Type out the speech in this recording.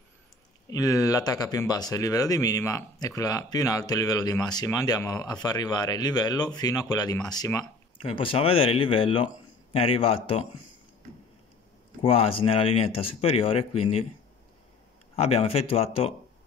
La tacca più in basso è il livello di minima e quella più in alto è il livello di massima. Andiamo a far arrivare il livello fino a quella di massima. Come possiamo vedere, il livello è arrivato quasi nella lineetta superiore, quindi abbiamo effettuato.